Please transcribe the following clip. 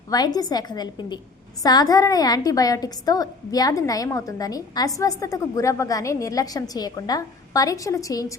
వైద్య శాఖ తెలిపింది. సాధారణ యాంటీబయోటిక్స్తో వ్యాధి నయమవుతుందని, అస్వస్థతకు గురవ్వగానే నిర్లక్ష్యం చేయకుండా పరీక్షలు చేయించుకోవాలని.